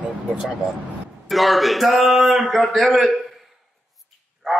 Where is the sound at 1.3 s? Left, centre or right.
Centre.